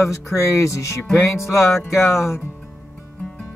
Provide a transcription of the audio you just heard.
Is crazy, she paints like God.